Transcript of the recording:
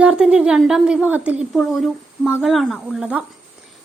സിദ്ധാർത്ഥിന്റെ രണ്ടാം വിവാഹത്തിൽ ഇപ്പോൾ ഒരു മകളാണ് ഉള്ളത്.